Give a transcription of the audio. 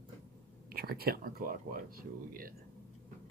Try counterclockwise, see what we get.